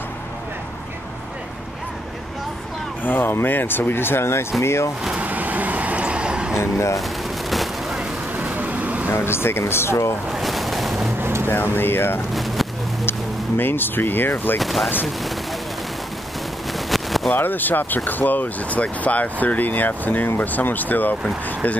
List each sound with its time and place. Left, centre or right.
3.0 s speech: left
4.6 s speech: left
5.1 s vehicle: right
6.6 s speech: left
7.0 s a sound: centre
8.4 s vehicle: right
9.1 s speech: left
10.3 s boat: centre
11.4 s speech: left
12.4 s a sound: centre
13.6 s speech: left
14.6 s speech: centre
16.7 s a sound: centre
17.4 s speech: left